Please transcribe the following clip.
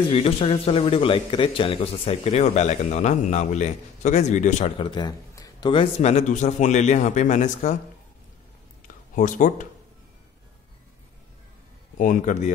Video start करने से पहले वीडियो को लाइक करें, चैनल को सब्सक्राइब करें और बेल आइकन दबाना ना भूलें। So guys video start करते हैं। तो गाइस मैंने दूसरा फ़ोन ले लिया, यहाँ पे मैंने इसका हॉटस्पॉट ऑन कर दिया।